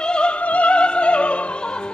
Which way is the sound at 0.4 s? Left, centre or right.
Left.